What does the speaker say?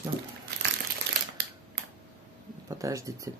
Подождите.